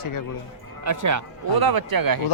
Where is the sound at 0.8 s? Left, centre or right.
Right.